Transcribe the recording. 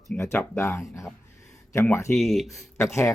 ถึงจะจับได้นะครับ จังหวะที่กระแทก